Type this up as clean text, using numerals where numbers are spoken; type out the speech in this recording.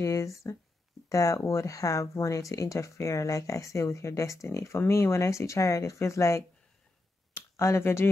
That would have wanted to interfere, like I say, with your destiny. For me, when I see Chariot, it feels like all of your dreams.